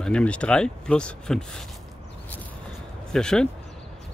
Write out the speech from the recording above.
Nämlich 3 plus 5. Sehr schön.